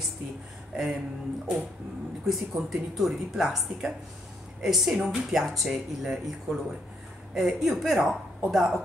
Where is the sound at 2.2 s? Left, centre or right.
Centre.